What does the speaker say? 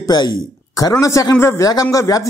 చెప్పాయి. Corona second wave వేగంగా వ్యాప్తి.